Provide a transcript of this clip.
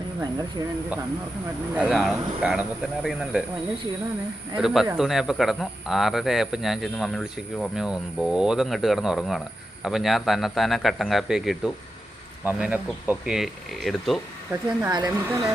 ഭയങ്കര ക്ഷീണം, എനിക്ക് കണ്ണുറക്കം വരുന്നില്ല. അത് കാണുമ്പോൾ തന്നെ അറിയുന്നുണ്ട്. ഭയങ്കര ക്ഷീണമാണ്. ഒരു 10 മണിയായപ്പോൾ കിടന്നു. 6:30 ആയപ്പോൾ ഞാൻ ചെന്ന് മമ്മി വിളിച്ചു. മമ്മി ബോധം കെട്ട് കിടന്ന് ഉറങ്ങുകയാണ്. അപ്പം ഞാൻ തന്നെത്താനെ കട്ടൻ കാപ്പിയൊക്കെ ഇട്ടു, മമ്മീനെ പൊക്കി എടുത്തു. പക്ഷേ 4:45.